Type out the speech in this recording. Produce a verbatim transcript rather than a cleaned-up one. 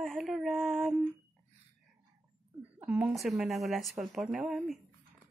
Hello Ram. Mangsir महिनाको राशिफल पढ्ने हो हामी।